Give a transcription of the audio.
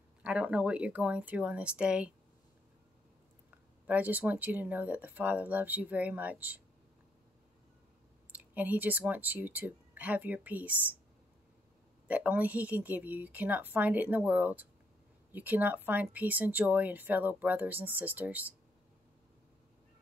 I don't know what you're going through on this day, but I just want you to know that the Father loves you very much. And He just wants you to have your peace that only He can give you. You cannot find it in the world. You cannot find peace and joy in fellow brothers and sisters.